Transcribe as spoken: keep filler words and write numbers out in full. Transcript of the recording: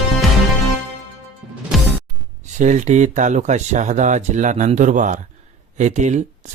शेलटी, तालुका शहादा, जिल्हा नंदुरबार येथील.